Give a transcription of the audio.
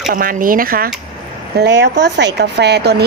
ประมาณนี้นะคะ แล้วก็ใส่กาแฟตัวนี้